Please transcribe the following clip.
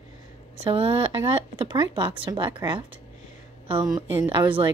So I got the Pride box from Blackcraft, and I was like,